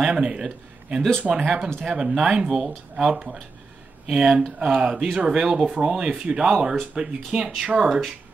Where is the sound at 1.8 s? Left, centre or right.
Centre.